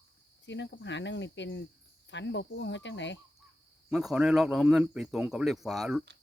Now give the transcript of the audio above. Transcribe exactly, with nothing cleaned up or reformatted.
สี่หนึ่งกับหาหนึ่งนี่เป็นฝันบ่ปูเหรอจังไหน มันเขาในล็อกแล้วมันไปตรงกับเลขฝา